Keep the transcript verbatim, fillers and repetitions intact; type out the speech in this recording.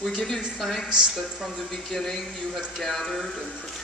We give you thanks that from the beginning you have gathered and prepared.